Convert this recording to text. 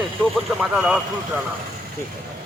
तोपर्यंत माझा लढा सुरूच राहणार. ठीक आहे.